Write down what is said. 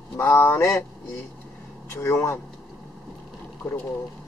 만의 이 조용함, 그리고.